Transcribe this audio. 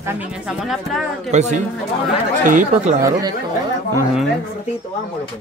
También estamos en la plaga que Pues sí. Sí, pues claro.